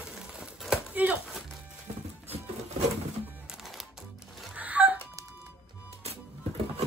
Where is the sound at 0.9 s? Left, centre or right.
Right.